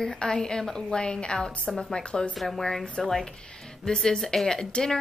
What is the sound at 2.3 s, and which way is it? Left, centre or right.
A woman's voice, centre.